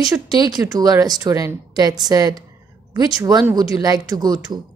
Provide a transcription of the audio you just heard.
We should take you to a restaurant, Dad said. Which one would you like to go to?